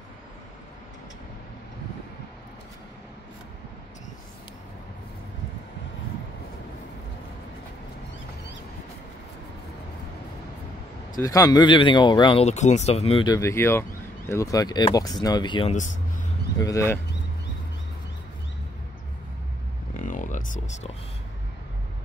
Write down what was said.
So they kind of moved everything all around. All the coolant stuff has moved over here. They look like air boxes now over here on this, over there. And all that sort of stuff.